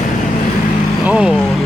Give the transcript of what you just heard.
โอ้